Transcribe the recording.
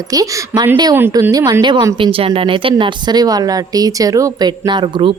Monday ఉంటుంది, Monday పంపించండి అని అయితే నర్సరీ వాళ్ళ టీచరు పెట్టినారు గ్రూప్.